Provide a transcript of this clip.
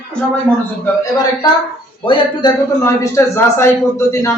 সবাই মনোযোগ দাও। এবার একটা বই একটু দেখো তো, 9 পৃষ্ঠা যাচাই পদ্ধতি নাম।